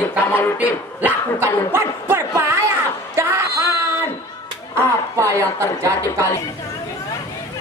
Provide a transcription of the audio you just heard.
Kamaludin lakukan umpan berbahaya dan apa yang terjadi kali?